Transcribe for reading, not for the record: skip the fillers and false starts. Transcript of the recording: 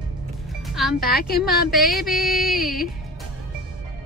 I'm back in my baby.